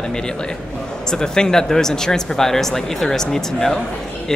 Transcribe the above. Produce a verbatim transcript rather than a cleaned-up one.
Immediately. So the thing that those insurance providers like Etherisc need to know